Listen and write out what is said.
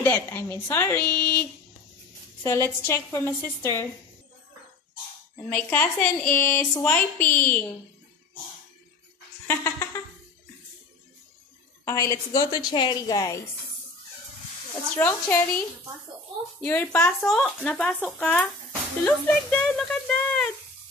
That, I mean, sorry. So let's check for my sister. And my cousin is wiping. Okay, let's go to Cherry, guys. What's wrong, Cherry? Your paso? Napaso ka? It looks like that. Look at that.